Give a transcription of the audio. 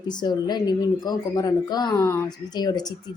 எபிசோடில் நிவினுக்கும் குமரனுக்கும் விஜயோட சித்தி.